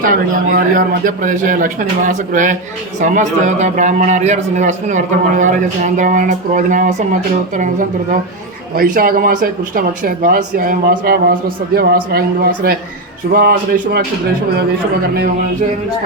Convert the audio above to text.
మధ్యప్రదేశే లక్ష్మీనివాసగృహే సమస్త బ్రాహ్మణర్యర్స్మిన్ వర్తమాన వారక చాంద్రమాణ క్రోధినామ సంవత్సరే ఉత్తరం సంతృతో వైశాఖమాసే కృష్ణపక్షే ద్వాదశ్యాయం వాసరా వాసర సద్య వాసర హింద్వాసరే శుభవాసరే శుభనక్షత్రే శుభయోగే శుభకర్ణే.